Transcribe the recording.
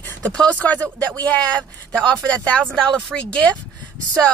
The postcards that we have that offer that $1,000 free gift. So.